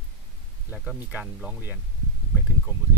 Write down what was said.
แล้วก็มีการร้องเรียนไปถึงกรมอุท